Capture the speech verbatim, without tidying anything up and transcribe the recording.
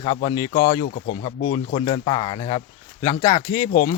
ครับวันนี้ก็อยู่กับผมครับบูนคนเดินป่านะครับ หลังจากที่ผม